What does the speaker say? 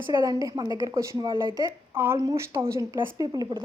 కదండి, మన దగ్గరకు వచ్చిన వాళ్ళైతే ఆల్మోస్ట్ 1000+ పీపుల్ ఇప్పుడు.